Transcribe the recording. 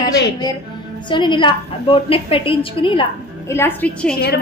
So నేను ఇలా boat neck పెట్టించుకుని ఇలా స్టిచ్ చేయించుకున్నాను.